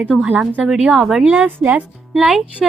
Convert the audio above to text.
तुम्हाला आमचा व्हिडिओ आवडला असल्यास लाईक, शेअर.